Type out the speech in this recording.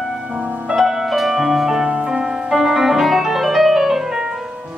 (no speech)